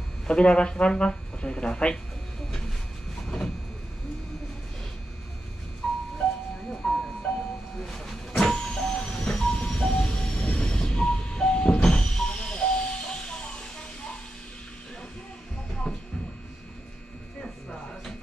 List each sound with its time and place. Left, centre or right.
0.3 s speech: left
3.3 s vehicle: centre
5.8 s music: centre
7.8 s a sound: centre
8.5 s vehicle: left
8.8 s music: centre
15.9 s a sound: centre